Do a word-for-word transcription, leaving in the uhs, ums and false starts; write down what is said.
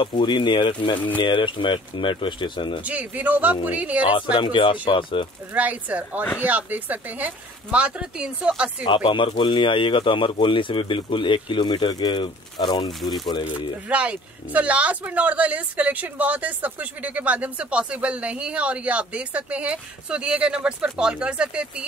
पूरी nearest nearest metro station है जी, Vinobapuri nearest आश्रम के आसपास है। राइट सर, और ये आप देख सकते हैं मात्र तीन सौ अस्सी। आप अमर कॉलोनी आइएगा तो अमर कॉलोनी से भी बिल्कुल एक किलोमीटर के अराउंड दूरी पड़ेगा ये। Right, so last but not the least, collection बहुत है, सब कुछ वीडियो के माध्यम से पॉसिबल नहीं है और ये आप देख सकते हैं। सो दिए गए नंबर्स पर कॉल कर सकते हैं।